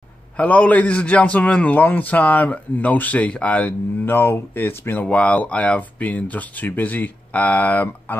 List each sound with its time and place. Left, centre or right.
0.4 s a man's voice: centre